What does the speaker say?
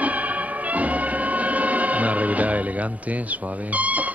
Una revirada elegante, suave.